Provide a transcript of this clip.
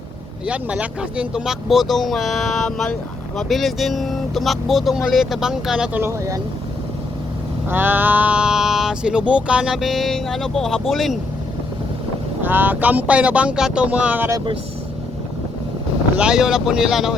Ayan, malakas din tumakbo tong mabilis din tumakbo tong maliit na bangka na to, no. Ayan. Sinubukan namin ano po, habulin. Kampay na bangka to, mga ka-drivers. Layo na po nila, no.